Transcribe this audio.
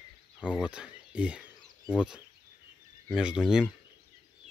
Вот. И вот между ним.